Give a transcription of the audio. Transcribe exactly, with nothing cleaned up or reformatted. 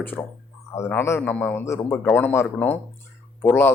வச்சிரும். அதனால் நம்ம வந்து ரொம்ப கவனமாக இருக்கணும். பொருளாதார.